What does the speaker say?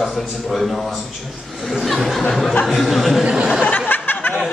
Stanice pro jednoho hasiče.